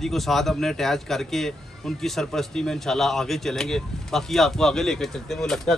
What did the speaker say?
को साथ अपने अटैच करके उनकी सरपरस्ती में इंशाल्लाह आगे चलेंगे। बाकी आपको आगे लेकर चलते हैं, वो लगता है।